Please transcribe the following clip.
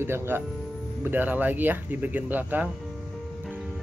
Udah nggak berdarah lagi ya di bagian belakang.